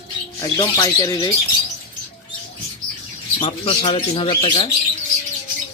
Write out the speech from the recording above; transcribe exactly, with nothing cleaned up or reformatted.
একদম পাইকারি রেট, মাত্র সাড়ে তিন হাজার টাকায়।